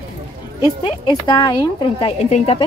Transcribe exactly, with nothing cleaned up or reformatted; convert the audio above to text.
Este está en treinta, en treinta pesos.